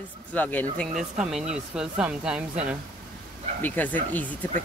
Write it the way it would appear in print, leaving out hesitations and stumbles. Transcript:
This vlogging thing is coming useful sometimes, you know, because it's easy to pick.